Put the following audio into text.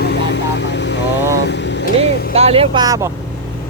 ยายตาไป อ๋อ อันนี้ตาเลี้ยงปลาบ่?